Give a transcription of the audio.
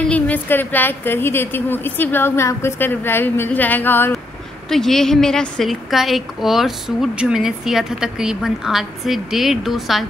मैं इसका रिप्लाई कर ही देती हूँ, इसी ब्लॉग में आपको इसका रिप्लाई भी मिल जाएगा। और तो ये है मेरा सिल्क का एक और सूट जो मैंने सिया था तकरीबन आज से 1.5-2 साल।